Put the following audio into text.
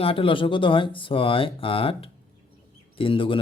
8-এর লসাগু কত হয়? 6 8, 3 দুগুণে।